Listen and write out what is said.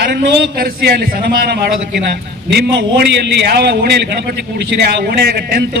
ಯಾರನ್ನೋ ಕರೆಸಿ ಅಲ್ಲಿ ಸನ್ಮಾನ ಮಾಡೋದಕ್ಕಿಂತ ನಿಮ್ಮ ಓಣಿಯಲ್ಲಿ ಯಾವ ಓಣಿಯಲ್ಲಿ ಗಣಪತಿ ಕೂಡಿಸಿರಿ, ಆ ಓಣಿಯಾಗ 10th.